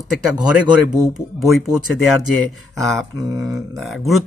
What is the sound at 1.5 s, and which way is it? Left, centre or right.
Speech, centre.